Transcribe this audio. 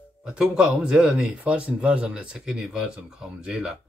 Pathum kha awm zel a ni, first inversion leh second inversion kha awm zel a.